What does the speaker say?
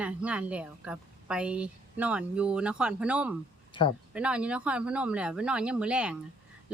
งานแล้วก็ไปนอนอยู่นครพนม ครับ ไปนอนอยู่นครพนมแล้วไปนอนยามมื้อแลง